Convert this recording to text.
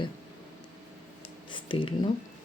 Стильно.